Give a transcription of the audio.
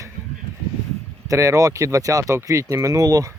3 роки, 20 квітня минуло.